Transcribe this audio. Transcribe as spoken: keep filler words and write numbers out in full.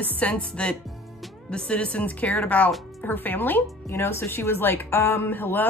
Sense that the citizens cared about her family, you know? So she was like, um, hello?